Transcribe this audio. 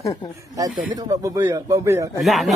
Aduh, ini tuh Pak Bobo ya, Pak Bobo ya. Lah.